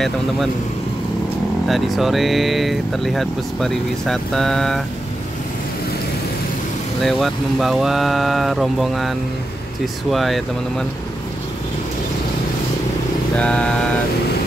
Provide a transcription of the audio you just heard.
Ya teman-teman, tadi sore terlihat bus pariwisata lewat membawa rombongan siswa ya teman-teman. Dan